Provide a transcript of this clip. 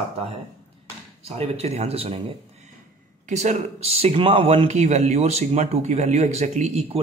आता है, सारे बच्चे ध्यान से सुनेंगे कि सर सिग्मा 1 की वैल्यू और सिग्मा 2 की value exactly equal.